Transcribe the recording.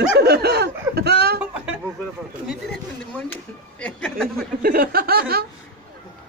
ముగ్గురు. మొండి.